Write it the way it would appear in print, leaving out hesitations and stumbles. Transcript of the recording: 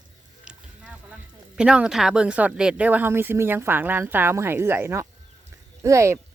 พี่น้องถาเบิ่งสอดเด็ดเด้อว่าเฮามีสิมีหยังฝากหลานสาวมาให้เอื้อยเนาะ เอื้อย